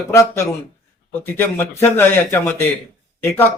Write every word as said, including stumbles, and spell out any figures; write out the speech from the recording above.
निरपराध तरुण तो तिथे मच्छर याच्यामध्ये एका.